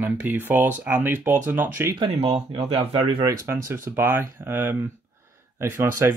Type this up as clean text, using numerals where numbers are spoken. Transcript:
MPU4s, and these boards are not cheap anymore. You know, they are very, very expensive to buy. And if you want to save